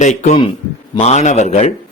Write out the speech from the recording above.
கிடைக்கும். மாணவர்கள்.